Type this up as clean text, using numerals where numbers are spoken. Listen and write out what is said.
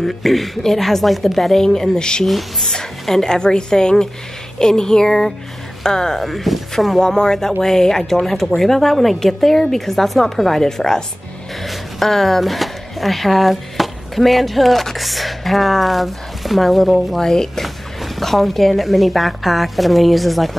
It has like the bedding and the sheets and everything in here from Walmart. That way I don't have to worry about that when I get there because that's not provided for us. I have command hooks. I have my little like Kanken mini backpack that I'm gonna use as like my